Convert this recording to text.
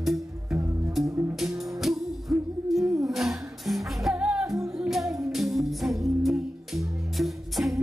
Ooh, I only.